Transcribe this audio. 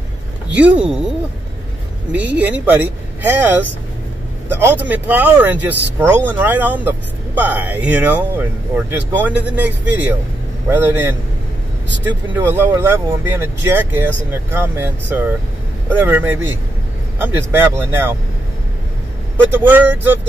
You, me, anybody has the ultimate power in just scrolling right on the by, you know, or just going to the next video rather than stooping to a lower level and being a jackass in their comments or whatever it may be. I'm just babbling now. But the words of